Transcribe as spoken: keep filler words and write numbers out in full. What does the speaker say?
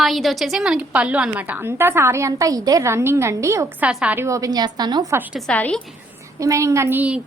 ఇది వచ్చేసి మనకి పళ్ళు అనమాట. అంతా సారీ అంతా ఇదే రన్నింగ్ అండి. ఒకసారి సారీ ఓపెన్ చేస్తాను. First sorry, remaining అన్ని.